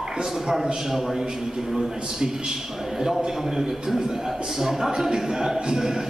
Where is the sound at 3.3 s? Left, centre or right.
Centre.